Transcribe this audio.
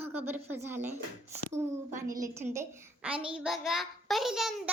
का बर्फ झालाय. पाणी लय थंड आहे. आणि बघा, पहिल्यांदा.